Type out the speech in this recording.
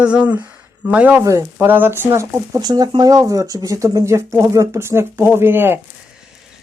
Sezon majowy. Pora zaczynać odpoczynek majowy. Oczywiście to będzie w połowie odpoczynek, w połowie nie.